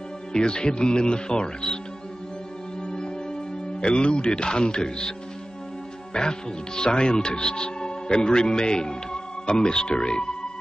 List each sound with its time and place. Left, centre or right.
0.3 s speech: left
3.8 s speech: left
6.1 s a man's voice: left